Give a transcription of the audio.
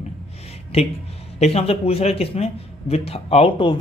ठीक, लेकिन हमसे पूछ रहा है किसमें, विथआउट।